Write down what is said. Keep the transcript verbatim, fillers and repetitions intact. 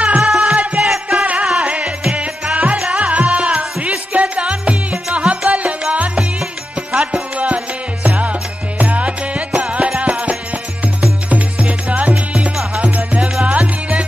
जयकारा है जयकारा। शीश के दानी महाबलवानी खाटू वाले श्याम तेरा जयकारा है। शीश के दानी महाबलवानी रे।